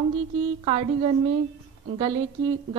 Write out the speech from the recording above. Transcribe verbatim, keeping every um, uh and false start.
कि कार्डिगन में गले की।